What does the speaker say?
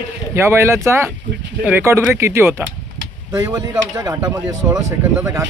या बैलाचा record break किती होता? दहिवली गावच्या घाटामध्ये 16 सेकंदाचा घाट.